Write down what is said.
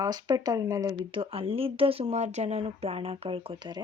Hospital ಮೇಲೆ ಬಿದ್ದು ಅಲ್ಲಿದ್ದ ಸುಮಾರು ಜನನು ಪ್ರಾಣ ಕಳ್ಕೊತಾರೆ.